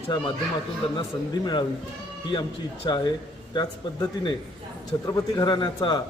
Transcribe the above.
माध्यमातून त्यांना संधी मिळावी ही आमची इच्छा आहे. त्याच पद्धतीने छत्रपती घराण्याचा.